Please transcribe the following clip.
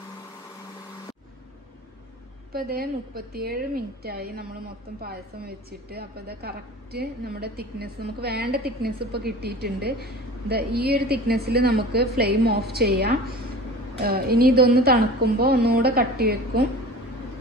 ഇപ്പോൾ ഇതേ 37 മിനിറ്റായി നമ്മൾ മൊത്തം പായസം വെച്ചിട്ട്. അപ്പോൾ ഇത് കറക്റ്റ് നമ്മുടെ തിക്നെസ്, നമുക്ക് വേണ്ട തിക്നെസ് ഇപ്പോൾ കിട്ടിയിട്ടുണ്ട്. ഈ ഒരു തിക്നെസ്സിൽ നമുക്ക് ഫ്ലെയിം ഓഫ് ചെയ്യാം. ഇനി ഇതൊന്ന് തണുക്കുമ്പോൾ ഒന്നുകൂടെ കട്ടി വെക്കും.